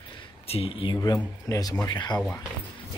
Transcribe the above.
Nti yɛwura mu na yɛ sɛ mohwɛ how a.